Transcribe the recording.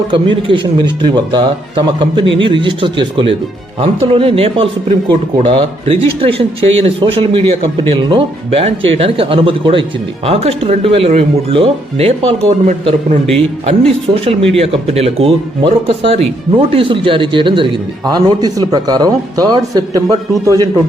Communication ministry వద్ద తమ కంపెనీని రిజిస్టర్ చేసుకోలేదు. అంతలోనే నేపాల్ సుప్రీంకోర్టు కూడా రిజిస్ట్రేషన్ చేయని సోషల్ మీడియా కంపెనీలను బ్యాన్ చేయడానికి అనుమతి కూడా ఇచ్చింది. ఆగస్టు 2023లో నేపాల్ గవర్నమెంట్ తరపు నుండి అన్ని సోషల్ మీడియా కంపెనీలకు మరొకసారి నోటీసులు జారీ చేయడం జరిగింది. ఆ నోటీసుల ప్రకారం 3 సెప్టెంబర్ 2020.